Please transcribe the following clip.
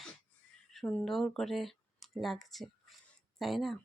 সুন্দর করে লাগছে, তাই না?